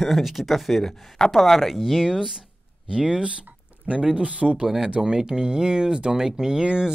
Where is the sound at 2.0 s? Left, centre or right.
Right.